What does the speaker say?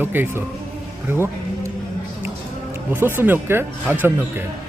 몇 개 있어. 그리고 뭐 소스 몇 개, 반찬 몇 개.